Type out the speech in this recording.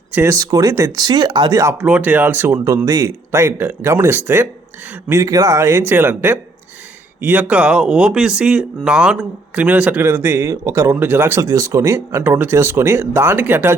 చేసుకొని తెచ్చి అది అప్లోడ్ చేయాల్సి ఉంటుంది. రైట్, గమనిస్తే మీరు ఇక్కడ ఏం చేయాలంటే ఈ యొక్క OBC non criminal certificate అనేది ఒక రెండు జిరాక్స్లు తీసుకొని, అంటే రెండు చేసుకొని దానికి అటాచ్.